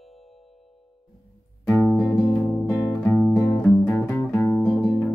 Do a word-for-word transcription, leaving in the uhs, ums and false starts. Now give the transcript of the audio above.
(no speech)